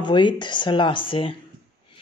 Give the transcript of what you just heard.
Voit să lase.